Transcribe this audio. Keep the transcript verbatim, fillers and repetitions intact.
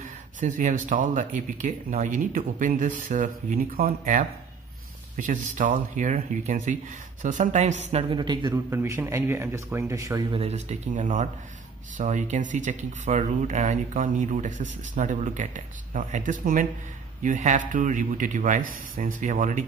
Since we have installed the A P K, now you need to open this uh, Unicorn app which is installed here, you can see. So sometimes it's not going to take the root permission. Anyway, I'm just going to show you whether it is taking or not. So you can see checking for root, and you can't need root access, it's not able to get it. Now at this moment you have to reboot your device, since we have already